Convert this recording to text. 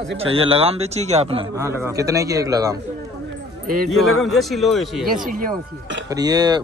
अच्छा, ये लगाम बेची क्या आपने? हाँ, लगाम। कितने की एक लगाम? ये लगाम जैसी लो ऐसी है। जैसी लो ऐसी। पर ये।